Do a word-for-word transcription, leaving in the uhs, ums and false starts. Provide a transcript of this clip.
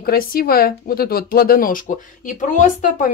Красивая вот эту вот плодоножку. И просто